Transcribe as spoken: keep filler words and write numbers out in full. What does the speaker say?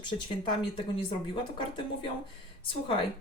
Przed świętami tego nie zrobiła, to karty mówią, słuchaj,